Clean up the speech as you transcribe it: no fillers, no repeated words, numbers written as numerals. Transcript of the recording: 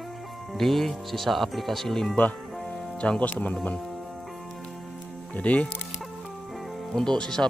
Di sisa aplikasi limbah jangkos teman-teman. Jadi untuk sisa